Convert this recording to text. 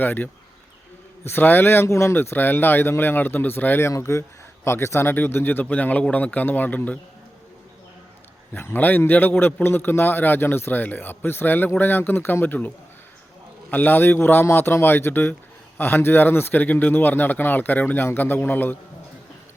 കാര്യം? ഇസ്രായേൽ ഞങ്ങൾക്ക് ഗുണമുണ്ട്. ഇസ്രായേലിന്റെ ആയുധങ്ങൾ ഞങ്ങൾ അടുത്തുണ്ട്. ഇസ്രായേൽ ഞങ്ങൾക്ക് പാകിസ്ഥാനായിട്ട് യുദ്ധം ചെയ്തപ്പോൾ ഞങ്ങളെ കൂടെ നിൽക്കാമെന്ന് പറഞ്ഞിട്ടുണ്ട്. ഞങ്ങളെ ഇന്ത്യയുടെ കൂടെ എപ്പോഴും നിൽക്കുന്ന രാജ്യമാണ് ഇസ്രായേൽ. അപ്പോൾ ഇസ്രായേലിന്റെ കൂടെ ഞങ്ങൾക്ക് നിൽക്കാൻ പറ്റുള്ളൂ. അല്ലാതെ ഈ ഖുറാൻ മാത്രം വായിച്ചിട്ട് 5 നേരം നിസ്കരിക്കുന്നുണ്ട് എന്ന് പറഞ്ഞ് നടക്കുന്ന ആൾക്കാരെ കൊണ്ട് ഞങ്ങൾക്ക് എന്താ ഗുണമുള്ളത്?